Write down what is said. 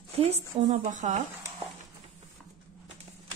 Test 10-a baxaq.